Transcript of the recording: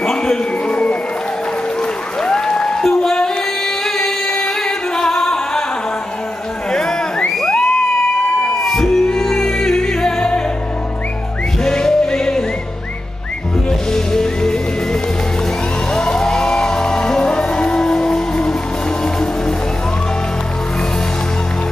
The way that I see it, yeah.